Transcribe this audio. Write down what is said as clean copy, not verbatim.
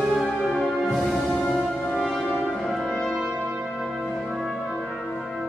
(no speech)